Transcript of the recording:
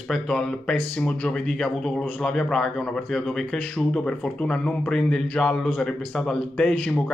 Rispetto al pessimo giovedì che ha avuto con lo Slavia Praga, una partita dove è cresciuto, per fortuna non prende il giallo, sarebbe stato al decimo